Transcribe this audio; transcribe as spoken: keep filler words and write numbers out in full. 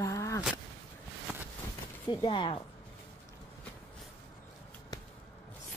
Sit down.